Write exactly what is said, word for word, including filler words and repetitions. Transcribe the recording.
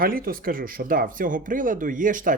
Взагалі-то скажу, що да, в цього приладу є штатні.